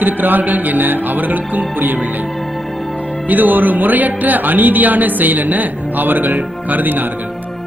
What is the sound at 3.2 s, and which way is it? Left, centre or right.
Speech, right.